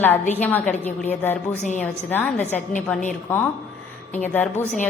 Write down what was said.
அதிகமாக கிடைக்கக்கூடிய தர்பூசணியை வச்சு தான் இந்த சட்னி பண்ணியிருக்கோம். நீங்கள் தர்பூசணியை